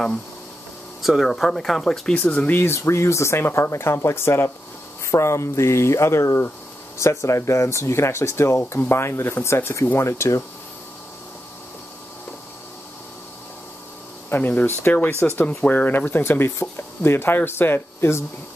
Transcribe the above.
So there are apartment complex pieces, and these reuse the same apartment complex setup from the other sets that I've done, so you can actually still combine the different sets if you wanted to. I mean, there's stairway systems where, and everything's going to be, the entire set is